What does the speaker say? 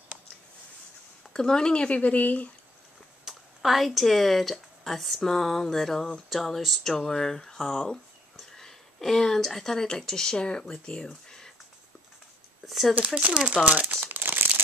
Good morning, everybody. I did a small little dollar store haul, and I thought I'd like to share it with you. So the first thing I bought